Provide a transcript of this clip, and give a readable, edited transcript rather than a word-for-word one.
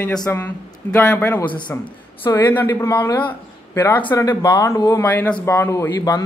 ఏం చేస్తాం, గాయం పైన పోసేస్తాం. సో ఏంటంటే ఇప్పుడు మామూలుగా పెరాక్సైడ్ అంటే bond O minus bond O, ఈ